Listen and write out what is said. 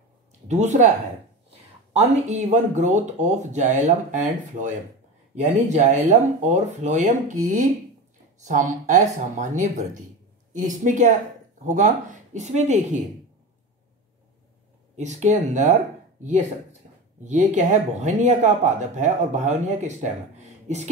दूसरा है uneven growth of xylem and phloem, यानी जाइलम और फ्लोएम की असामान्य वृद्धि। इसमें क्या होगा, इसमें देखिए इसके अंदर ये क्या है, बोहेनिया का पादप है और बोहेनिया के स्टेम है। इसके